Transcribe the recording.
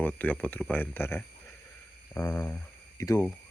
60-70 ರೂಪಾಯಿ ಅಂತಾರೆ. ಇದು.